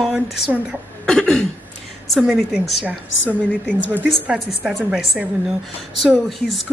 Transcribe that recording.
This one, that so many things, yeah, so many things. But this part is starting by 7 now. So he's